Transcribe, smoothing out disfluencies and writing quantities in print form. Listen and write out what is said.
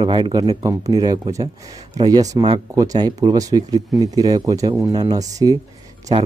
Provide गर्ने company रहेको छ र यस मागको चाहिँ पूर्व स्वीकृत मिति रहेको छ 79 4।